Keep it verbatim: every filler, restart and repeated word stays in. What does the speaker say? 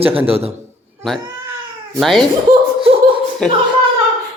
चखन देऊ नाही नाही.